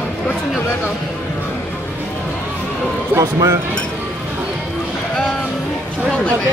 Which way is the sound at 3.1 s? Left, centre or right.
Right.